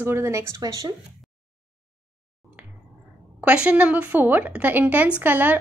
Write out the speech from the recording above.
Go to the next question. Question number 4. The intense color